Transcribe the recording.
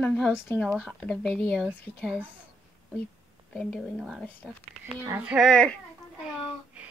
Been posting a lot of the videos because we've been doing a lot of stuff. Yeah. That's her. Hello.